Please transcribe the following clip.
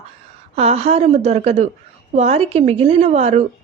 ఆహారము దొరకదు. వారికి మిగిలిన వారు.